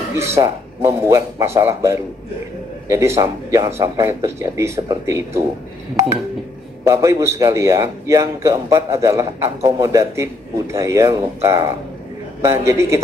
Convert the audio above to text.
Bisa membuat masalah baru. Jadi jangan sampai terjadi seperti itu. Bapak Ibu sekalian, yang keempat adalah akomodatif budaya lokal. Nah, jadi kita